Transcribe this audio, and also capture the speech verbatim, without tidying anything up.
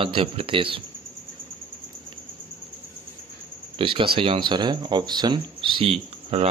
मध्य प्रदेश। तो इसका सही आंसर है ऑप्शन सी।